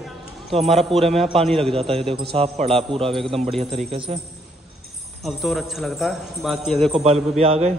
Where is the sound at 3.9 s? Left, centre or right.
Centre.